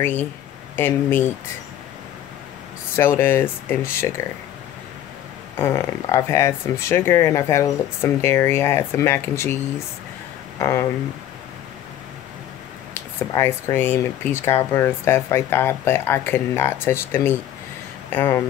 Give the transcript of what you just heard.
And meat, sodas, and sugar. I've had some sugar and I've had some dairy. I had some mac and cheese, some ice cream and peach cobbler and stuff like that, but I could not touch the meat.